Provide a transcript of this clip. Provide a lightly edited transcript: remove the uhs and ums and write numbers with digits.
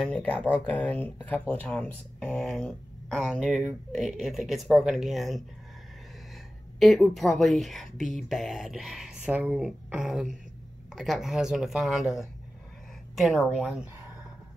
It got broken a couple of times, and I knew if it gets broken again, it would probably be bad. So I got my husband to find a thinner one.